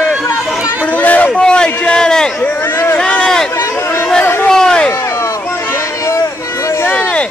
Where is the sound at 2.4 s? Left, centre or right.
Left.